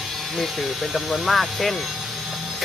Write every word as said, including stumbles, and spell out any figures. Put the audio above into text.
มีสื่อเป็นจำนวนมาก เช่น